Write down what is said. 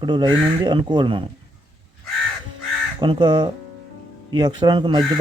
ఇక్కడ లైన్ ఉంది అనుకోవాలి మనం. కనుక ఈ అక్షరానికి మధ్య.